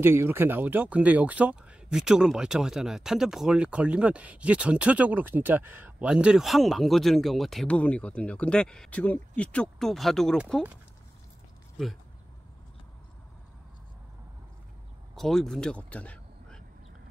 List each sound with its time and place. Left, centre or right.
0.0 s speech: centre
15.1 s speech: centre